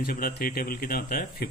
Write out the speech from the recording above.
से बड़ा 3 टेबल कितना होता है?